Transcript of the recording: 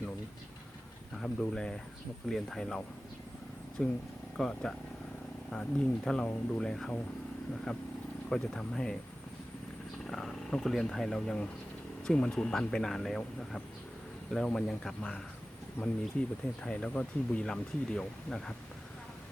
นุน นะครับ ดูแลนกกระเรียนไทยเรา ซึ่งก็จะ ยิ่งถ้าเราดูแลเขานะครับ ก็จะทำให้ นกกระเรียนไทยเรายัง ซึ่งมันสูญพันธุ์ไปนานแล้วนะครับ แล้วมันยังกลับมา มันมีที่ประเทศไทยแล้วก็ที่บุรีรัมย์ที่เดียวนะครับ